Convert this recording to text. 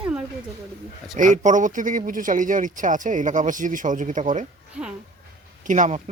আমার পুজো করবি। আচ্ছা। এই পরবর্তীতে কি পুজো চালিয়ে যাওয়ার ইচ্ছা আছে, এলাকাবাসী যদি সহযোগিতা করে? হ্যাঁ। কি নাম আপনার?